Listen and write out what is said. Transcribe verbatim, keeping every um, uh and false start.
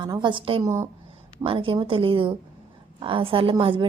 మనం first time, మనకేమో తెలియదు. సర్లే మా హస్బెండ్.